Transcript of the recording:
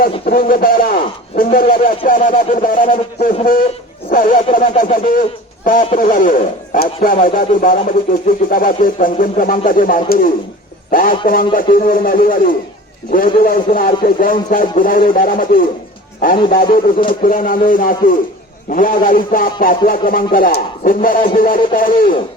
Spring पळाला. सुंदर गाडी आजच्या मैदानातील बारामती केसरी सहाव्या क्रमांकासाठी पात्र झाले. आजच्या मैदानातील बारामती केसरी किताबाचे पंचम क्रमांकाचे मानकरी. 5 क्रमांक 3 वर आली गाडी ज्योतिबा आर के जैन साहेब गुणावरे बारामती आणि बाबू प्रसन्न किरण आंधळे नाशिक या गाडीचा पाचव्या क्रमांकाला. सुंदर अशी गाडी पळाली.